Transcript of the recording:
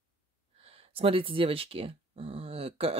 Смотрите, девочки,